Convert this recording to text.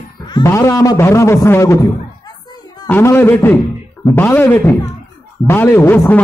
बाह्र आमा धरना बस्नु भएको थियो। आमालाई भेटे, बालाई भेटे, बाले होस।